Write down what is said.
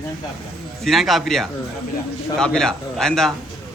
സിനാൻ കാപ്പിരിയാ? കാപ്പില. അതെന്താ?